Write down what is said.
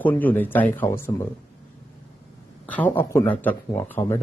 คุณอยู่ในใจเขาเสมอ เขาเอาคุณออกจากหัวเขาไม่